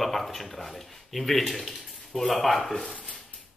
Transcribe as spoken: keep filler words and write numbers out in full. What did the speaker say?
La parte centrale. Invece con la parte